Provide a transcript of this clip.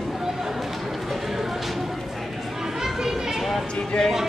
Come on, TJ.